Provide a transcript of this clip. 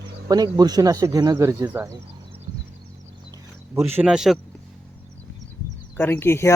पण एक बुरशीनाशक घेणं गरजेचं आहे. बुरशीनाशक, कारण की ह्या.